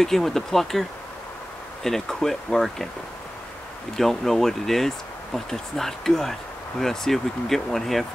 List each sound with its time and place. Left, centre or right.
0.0 s speech: centre
3.9 s speech: centre